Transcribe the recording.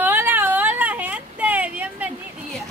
Hola, hola, gente, bienvenida.